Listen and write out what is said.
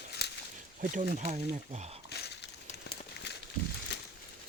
ผจญภัยในป่า